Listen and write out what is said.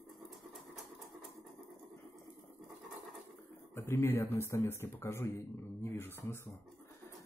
На примере одной стамески покажу, я не вижу смысла.